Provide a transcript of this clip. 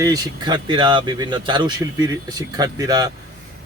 এই শিক্ষার্থীরা, বিভিন্ন চারুশিল্পীর শিক্ষার্থীরা।